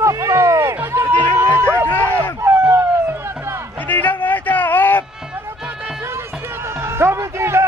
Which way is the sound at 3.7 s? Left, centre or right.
Left.